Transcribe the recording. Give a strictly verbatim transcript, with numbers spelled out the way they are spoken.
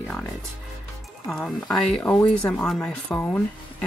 On it. Um, I always am on my phone.